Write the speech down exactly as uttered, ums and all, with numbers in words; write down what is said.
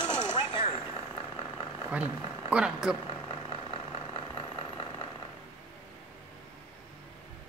Quá đỉnh, quá đẳng cấp.